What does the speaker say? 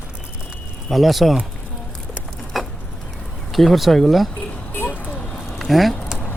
ভালো আছো? কি করছো এগুলা? হ্যাঁ?